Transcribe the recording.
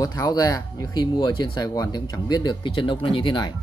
Có tháo ra, nhưng khi mua ở trên Sài Gòn thì cũng chẳng biết được cái chân ốc nó như thế này.